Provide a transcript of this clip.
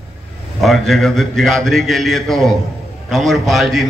और जगाधरी के लिए तो कंवरपाल जी।